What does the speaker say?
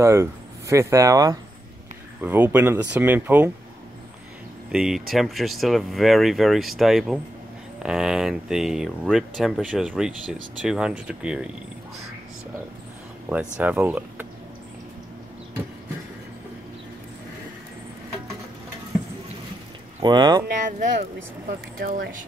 So, fifth hour, we've all been at the swimming pool. The temperature is still very, very stable, and the rib temperature has reached its 200 degrees. So, let's have a look. Well, now those look delicious.